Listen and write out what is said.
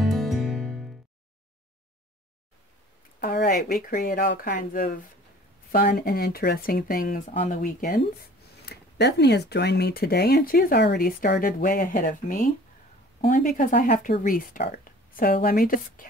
All right, we create all kinds of fun and interesting things on the weekends. Bethany has joined me today, and she's already started way ahead of me, only because I have to restart. So let me just